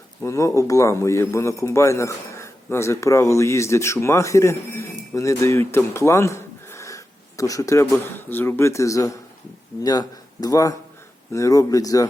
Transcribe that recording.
Воно обламує, бо на комбайнах у нас, як правило, їздять шумахери, вони дають там план, то, що треба зробити за дня два, вони роблять за